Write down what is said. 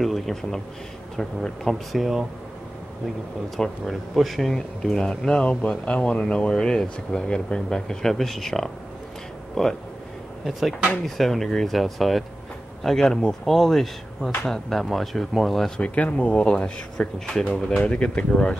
Leaking from the torque converter pump seal, leaking from the torque converter bushing. I do not know, but I want to know where it is because I got to bring it back to the transmission shop. But it's like 97 degrees outside. I got to move all this, well, it's not that much, it was more last week. Got to move all that freaking shit over there to get the garage.